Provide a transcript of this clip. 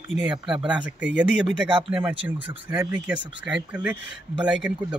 इन्हें अपना बना सकते हैं। यदि अभी तक आपने हमारे चैनल को सब्सक्राइब नहीं किया, सब्सक्राइब कर ले, बेल आइकन को दबा।